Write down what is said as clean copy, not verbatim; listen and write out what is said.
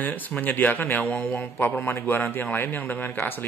menyediakan ya uang-uang paper money guarantee yang lain yang dengan keaslian.